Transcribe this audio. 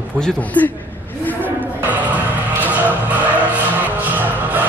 보지도 못해.